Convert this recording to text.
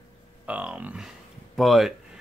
But